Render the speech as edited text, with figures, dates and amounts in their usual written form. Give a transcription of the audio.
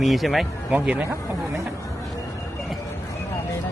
มีใช่ไหมมองเห็นไหมครับมองเห็นไหมครับ